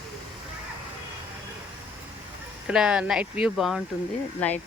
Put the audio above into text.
ఇక్కడ night view బాగుంటుంది. Night.